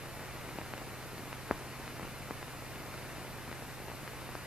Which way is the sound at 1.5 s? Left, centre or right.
Centre.